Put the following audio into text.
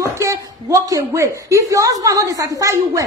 Okay, walk away. If your husband no dey satisfy you well.